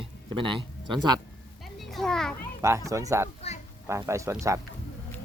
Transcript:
จะไปไหน สวนสัตว์ ไปสวนสัตว์ ไปสวนสัตว์